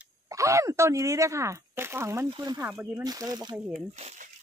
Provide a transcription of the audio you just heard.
เต็มต้นอีหลีเด้อค่ะ แต่กล้องมันคุณภาพบ่ดี มันก็เลยบ่ค่อยเห็น